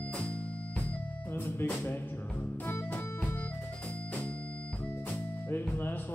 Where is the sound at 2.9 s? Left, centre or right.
Left.